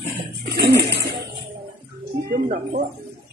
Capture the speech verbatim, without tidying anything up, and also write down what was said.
Hmm. Ito na po.